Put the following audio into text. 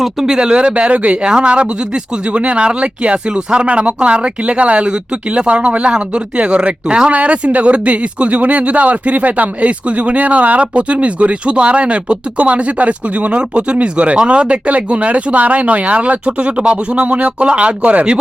স্কুলত্তুন বিদায় লইয়েরে বের অই গেই। এহন আঁরা বুঝিদ্দি স্কুল জীবন ইয়ান আঁরার লাই কি আছিল, স্যার ম্যাডাম অক্কল আঁরারে কিল্লাই গালাগালি গইত্তো, কিল্লাই ফরা ন ফাইল্লে হানত ধরি তিয়া গরি রাইখতো। এহন আঁরা চিন্তা গরিদ্দি, স্কুল জীবন ইয়ান যদি আবার ফিরি ফাইতাম, এই স্কুল জীবন ইয়ান আঁরা প্রচুর মিস গরি। শুধু আঁরাই নয়, প্রত্যেক মানুষই তার স্কুল জীবনরে প্রচুর মিস গরে। অনরা দেখতে লাইগ্গুন, এডে শুধু আঁরাই নয়, আঁরার লাই ছোট ছোট বাবু সোনামণি অক্কল আর্ট গরের। ইবা